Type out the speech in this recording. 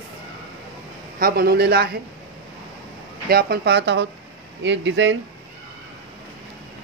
हा बनवलेला आहे. हे आपण पाहत आहोत हे डिझाईन.